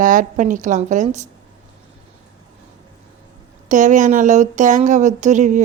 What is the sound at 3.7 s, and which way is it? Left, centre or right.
Speech, right.